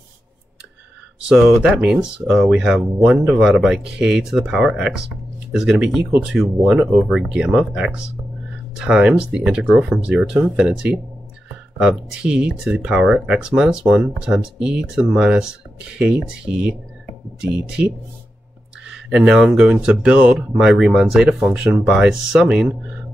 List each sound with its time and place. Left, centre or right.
1.3 s speech: centre
2.2 s speech: centre
4.7 s speech: centre
19.0 s speech: centre